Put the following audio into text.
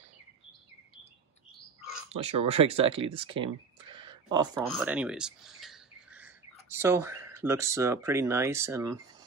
Not sure where exactly this came off from, but anyways. So looks pretty nice and